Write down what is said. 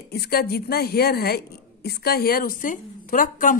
इसका जितना हेयर है इसका हेयर उससे थोड़ा कम।